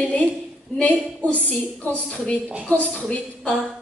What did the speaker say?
Mais aussi construite par.